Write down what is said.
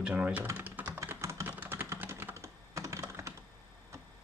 Generator.